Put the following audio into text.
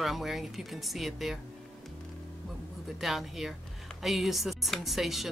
I'm wearing, if you can see it there. We'll move it down here. I use the Sensation